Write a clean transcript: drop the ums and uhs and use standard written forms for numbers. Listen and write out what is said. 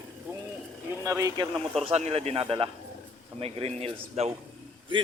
Kung yung na-wrecker na motor, saan nila dinadala? Sa may Green Hills daw.